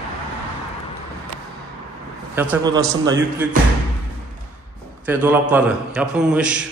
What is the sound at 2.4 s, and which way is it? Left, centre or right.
A man's voice, centre.